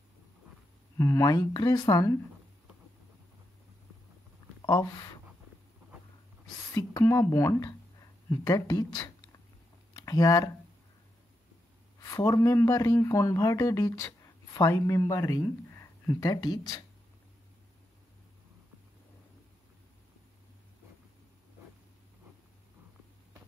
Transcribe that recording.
Migration of sigma bond, that is here 4-member ring converted is 5-member ring, that is